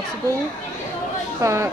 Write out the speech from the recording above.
Possible, but.